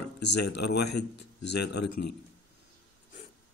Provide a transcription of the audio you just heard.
زائد R 1 زائد R 2.